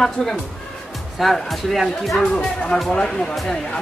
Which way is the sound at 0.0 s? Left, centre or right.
Centre.